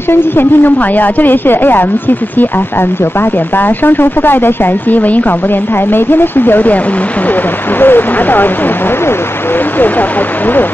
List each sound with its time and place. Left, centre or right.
0.1 s speech: left
7.8 s speech: left